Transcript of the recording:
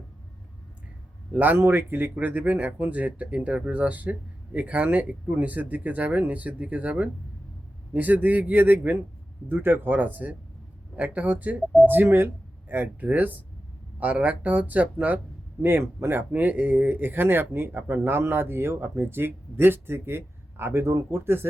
Learn মোরে click করে দিবেন। এখন যে ইন্টারফেস আসছে, এখানে একটু নিচের দিকে যাবেন, নিচের দিকে যাবেন, নিচের দিকে গিয়ে দেখবেন দুইটা ঘর আছে। একটা হচ্ছে জিমেল অ্যাড্রেস আর একটা হচ্ছে আপনার নেম। মানে আপনি এখানে আপনি আপনার নাম না দিয়েও আপনি যে দেশ থেকে আবেদন করতেছেন।